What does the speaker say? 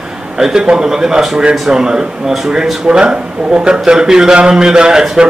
అయితే కొంతమంది నా స్టూడెంట్సే ఉన్నారు. నా స్టూడెంట్స్ కూడా ఒక్కొక్క థెరపీ విధానం మీద ఎక్స్పర్ట్.